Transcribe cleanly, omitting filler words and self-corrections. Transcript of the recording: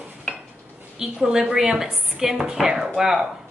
Equilibrium Skincare, wow.